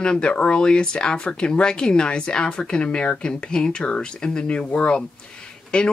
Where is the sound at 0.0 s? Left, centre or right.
Centre.